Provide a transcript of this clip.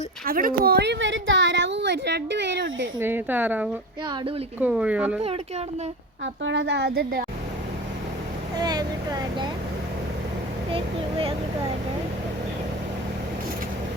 അവിടെ കോഴി വരും, താറാവും വരും, രണ്ടുപേരുണ്ട്. ദേ താറാവ്, ആട് വിളിക്കുന്നു. കോഴികള്. എവിടേക്കാ? അപ്പോൾ അതുണ്ട്. വേഗം. വേഗം.